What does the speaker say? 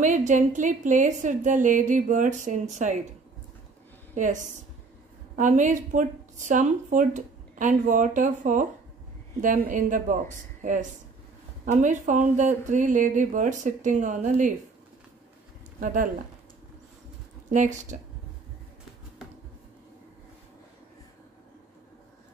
Amir gently placed the ladybirds inside. Yes. Amir put some food and water for them in the box. Yes. Amir found the three ladybirds sitting on a leaf. ಅದಲ್ಲ. Next.